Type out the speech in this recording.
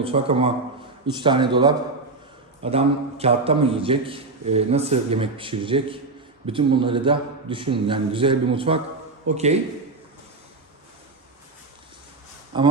Mutfak ama 3 tane dolap. Adam kağıtta mı yiyecek? Nasıl yemek pişirecek? Bütün bunları da düşünün. Yani güzel bir mutfak. Okey. Ama